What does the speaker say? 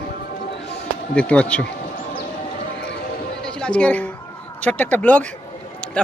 দেখতে পাচ্ছ। আজকের ছোট্ট একটা ব্লগ।